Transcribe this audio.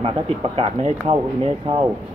มาถ้าติดประกาศไม่ให้เข้าก็คือไม่ให้เข้า